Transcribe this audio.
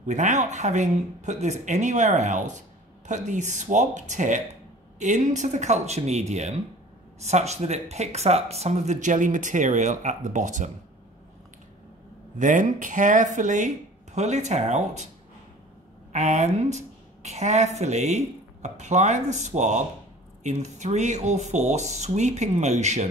Without having put this anywhere else, put the swab tip into the culture medium such that it picks up some of the jelly material at the bottom. Then carefully pull it out and carefully apply the swab in 3 or 4 sweeping motions.